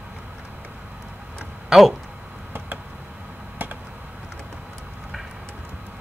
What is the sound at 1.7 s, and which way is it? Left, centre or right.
Speech, centre.